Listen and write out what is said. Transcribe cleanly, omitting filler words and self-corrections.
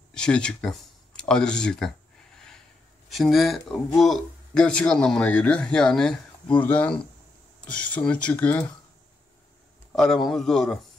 Şey çıktı. Adresi çıktı. Şimdi bu gerçek anlamına geliyor. Yani buradan sonuç çıkıyor. Aramamız doğru.